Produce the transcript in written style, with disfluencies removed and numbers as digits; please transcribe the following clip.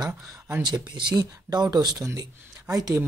అని చెప్పేసి డౌట్ వస్తుంది. అయితే.